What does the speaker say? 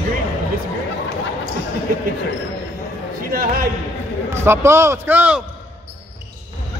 Disagree? She not high you. Stop ball, let's go.